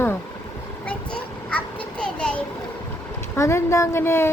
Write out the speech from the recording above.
പക്ഷെ അപ്പിത്തരായി പോയി. അതെന്താ അങ്ങനെ?